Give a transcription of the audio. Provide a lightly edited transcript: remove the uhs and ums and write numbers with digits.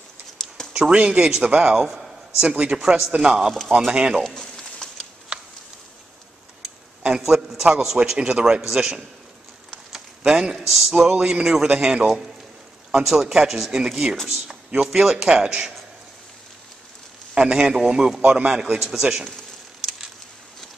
To re-engage the valve, simply depress the knob on the handle and flip the toggle switch into the right position. Then slowly maneuver the handle until it catches in the gears. You'll feel it catch and the handle will move automatically to position.